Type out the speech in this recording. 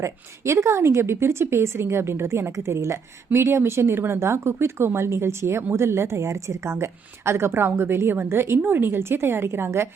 எதுக்காக நீங்க இப்படி பிரிச்சு பேசுறீங்க அப்படின்றது எனக்கு தெரியல. மீடியா மிஷன் நிறுவனம் தான் குக் வித் கோமாளி நிகழ்ச்சியை முதல்ல தயாரிச்சிருக்காங்க. அதுக்கப்புறம் அவங்க வெளியே வந்து இன்னொரு நிகழ்ச்சியை தயாரிக்கிறாங்க.